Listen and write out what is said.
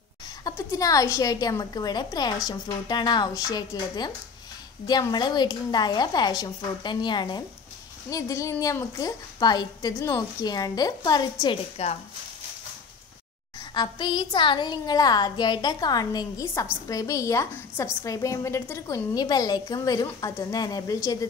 അപ്പോൾ ഇതിനാവശ്യമായിട്ട് നമുക്കിവിടെ പാഷൻ ഫ്രൂട്ടാണ് ആവശ്യമായിട്ടുള്ളത്. ഇത് നമ്മളെ വീട്ടിലുണ്ടായ പാഷൻ ഫ്രൂട്ട് തന്നെയാണ്. ഇനി ഇതിൽ നിന്ന് നമുക്ക് പഴുത്തത് നോക്കിയാണ്ട് പറിച്ചെടുക്കാം. അപ്പോൾ ഈ ചാനൽ നിങ്ങൾ ആദ്യമായിട്ടാണ് കാണണമെങ്കിൽ സബ്സ്ക്രൈബ് ചെയ്യുക. സബ്സ്ക്രൈബ് ചെയ്യുമ്പോൾ എന്റെ അടുത്തൊരു കുഞ്ഞ് ബെല്ലൈക്കൺ വരും, അതൊന്ന് എനേബിൾ ചെയ്ത്.